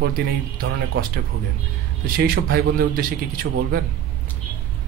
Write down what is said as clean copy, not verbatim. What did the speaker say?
পর দিন এই ধরনের কষ্টে ভোগেন। তো সেই সব ভাই বোনদের উদ্দেশ্যে কি কিছু বলবেন?